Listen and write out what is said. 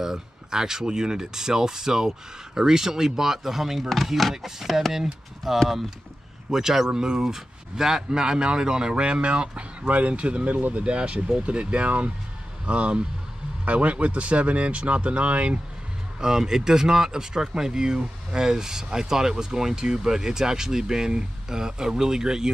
actual unit itself. So I recently bought the Humminbird Helix 7, which I remove. That I mounted on a ram mount right into the middle of the dash. I bolted it down. I went with the 7-inch, not the 9. It does not obstruct my view as I thought it was going to, but it's actually been a really great unit.